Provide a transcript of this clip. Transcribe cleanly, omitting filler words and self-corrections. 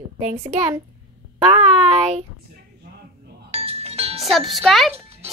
Thanks again. Bye! Subscribe.